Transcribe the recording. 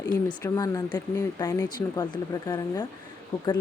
ఈ మిశ్రమాన్ని అంతటిని పైన ఇచ్చిన కొలతల ప్రకారంగా కుక్కర్లో.